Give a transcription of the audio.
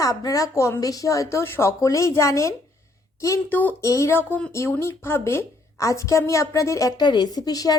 আপনারা কম বেশি হয়তো সকলেই জানেন, কিন্তু এই রকম ইউনিকভাবে আজকে আমি আপনাদের একটা রেসিপি শেয়ার।